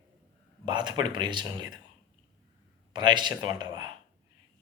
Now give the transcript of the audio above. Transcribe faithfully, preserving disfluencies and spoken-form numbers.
బాధపడి ప్రయోజనం లేదు. ప్రాయశ్చిత్తం అంటావా?